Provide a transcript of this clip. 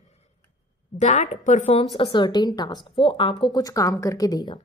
That performs a certain task, वो आपको कुछ काम करके देगा।